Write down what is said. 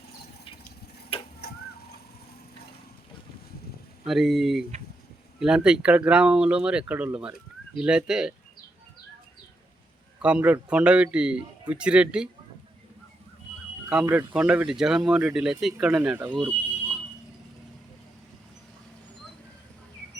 మరి ఇలా ఇక్కడ గ్రామంలో మరి ఎక్కడోళ్ళు మరి వీళ్ళైతే కామ్రేడ్ కొండవీటి బుచ్చిరెడ్డి, కామ్రేడ్ కొండవీటి జగన్మోహన్ రెడ్డిలు అయితే ఇక్కడనేట ఊరు.